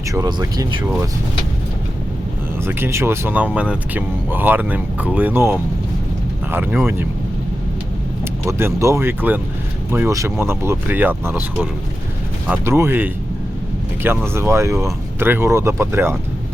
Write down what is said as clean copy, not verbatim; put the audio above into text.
Вчора закінчувалась. Закінчилась вона в мене таким гарним клином. Гарнюнім. Один довгий клин, ну його ще можна було приємно розхожувати. А другий, як я називаю, три города подряд.